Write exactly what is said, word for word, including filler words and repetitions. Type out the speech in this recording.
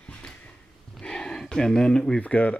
And then we've got